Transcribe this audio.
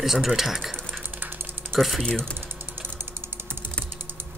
Is under attack. Good for you.